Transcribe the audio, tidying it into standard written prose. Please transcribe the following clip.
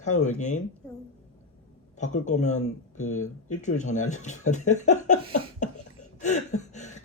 타요 외계인? 응. 바꿀 거면 그 일주일 전에 알려줘야 돼.